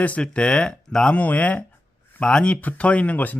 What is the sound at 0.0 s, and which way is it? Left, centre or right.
Speech, centre.